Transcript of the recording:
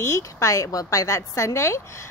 By that Sunday.